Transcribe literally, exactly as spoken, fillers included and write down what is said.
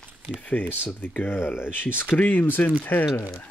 The face of the girl as she screams in terror.